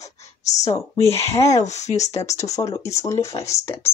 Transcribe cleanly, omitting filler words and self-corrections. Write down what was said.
So we have few steps to follow. It's only 5 steps.